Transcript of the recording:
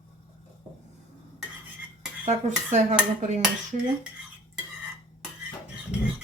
Також все гарно перемішую.